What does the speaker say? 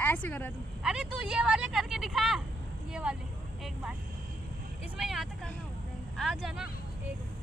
ऐसे कर रहा तू। अरे तू ये वाले करके दिखा, ये वाले एक बार। इसमें यहाँ तक आना होता है, आ जाना एक।